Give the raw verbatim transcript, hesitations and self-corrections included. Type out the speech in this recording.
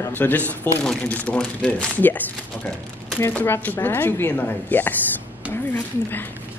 So this full one can just go into this? Yes. Okay. We have to wrap the bag? Look at you being nice. Yes. Why are we wrapping the bag?